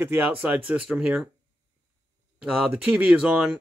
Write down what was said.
At the outside system here. The TV is on.